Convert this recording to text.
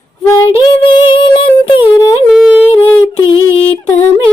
வடிவேலன் திருநீரை தீர்த்தம்.